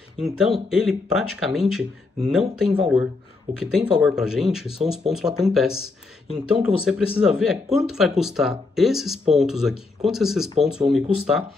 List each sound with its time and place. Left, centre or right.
0.2 s speech: centre